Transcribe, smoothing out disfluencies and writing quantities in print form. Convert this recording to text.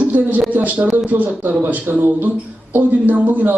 Denecek yaşlarda Ülkü Ocakları Başkanı oldum. O günden bugüne